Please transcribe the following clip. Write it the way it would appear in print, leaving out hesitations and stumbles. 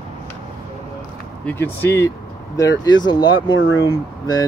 You can see there is a lot more room than